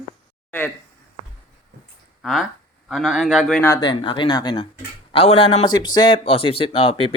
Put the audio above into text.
Ha? Ano ang gagawin natin? Akin na, akin na. Ah, wala na masipsip. O, sipsip. O, pipi.